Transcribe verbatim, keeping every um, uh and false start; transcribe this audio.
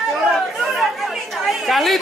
Carlito.